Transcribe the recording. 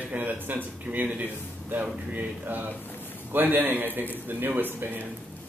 Kind of that sense of community that would create. Glendenning, I think, is the newest band.